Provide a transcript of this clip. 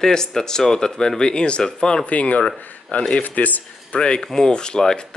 Test that show that when we insert one finger and if this brake moves like